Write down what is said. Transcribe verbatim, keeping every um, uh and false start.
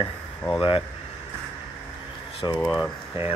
All that. So, uh, and.